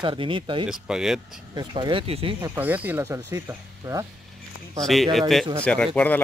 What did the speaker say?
Sardinita ahí. Espagueti. Espagueti, sí, espagueti y la salsita, ¿verdad? Para sí, se recuerda.